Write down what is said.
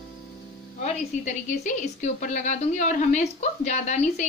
और इसी तरीके से इसके ऊपर लगा दूंगी। और हमें इसको ज़्यादा नहीं।